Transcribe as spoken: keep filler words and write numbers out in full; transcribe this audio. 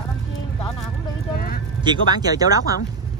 Long Xuyên, chợ nào cũng đi chứ. Chị có bán chợ Châu Đốc không?